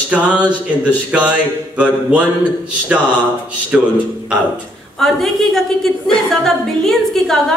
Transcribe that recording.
Stars in the sky, but one star stood out. और देखिएगा कि कितने ज्यादा बिलियंस की।